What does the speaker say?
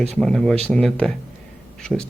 Щось в мене, бачите, не те. Щось.